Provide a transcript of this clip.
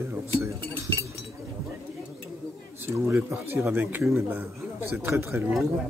Alors si vous voulez partir avec une, eh ben, c'est très très lourd.